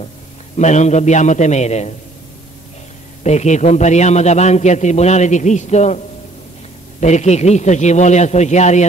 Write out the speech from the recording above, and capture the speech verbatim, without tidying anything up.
Ma non dobbiamo temere, perché compariamo davanti al tribunale di Cristo, perché Cristo ci vuole associare.